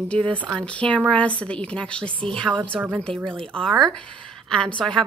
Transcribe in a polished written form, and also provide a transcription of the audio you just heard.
Do this on camera so that you can actually see how absorbent they really are. So I have